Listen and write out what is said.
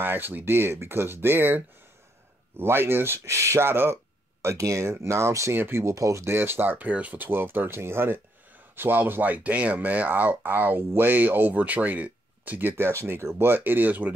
I actually did, because then Lightnings shot up again. Now I'm seeing people post dead stock pairs for 12, 1300. So I was like, damn, man, I way overtraded to get that sneaker. But it is what it